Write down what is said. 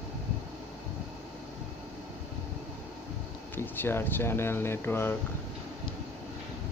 Picture, channel, network.